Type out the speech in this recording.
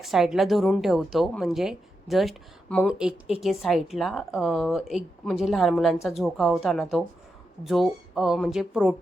साईडला धरून ठेवतो. म्हणजे जस्ट मग एके साईडला एक म्हणजे लहान मुलांचा झोका होता ना, तो जो म्हणजे.